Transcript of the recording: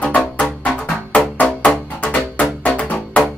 (no speech)